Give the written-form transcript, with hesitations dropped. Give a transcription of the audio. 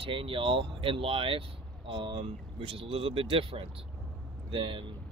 Entertain y'all in live, which is a little bit different than